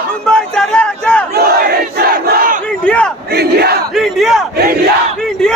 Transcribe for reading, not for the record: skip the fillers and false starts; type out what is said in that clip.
मुंबईचा राजा India, India, India, India.